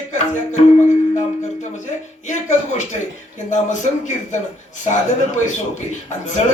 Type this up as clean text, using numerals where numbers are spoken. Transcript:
एकच या कलियुगामध्ये नाम करतं म्हणजे एकच गोष्ट आहे की नामसंकीर्तन साधन पै सोपे आणि जळ.